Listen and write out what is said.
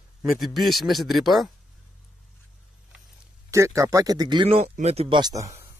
Με την πίεση μέσα στην τρύπα και καπάκια την κλείνω με την πάστα.